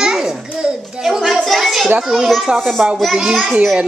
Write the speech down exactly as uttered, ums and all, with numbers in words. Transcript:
Yeah. Good. So that's what we've been talking about with the youth here at.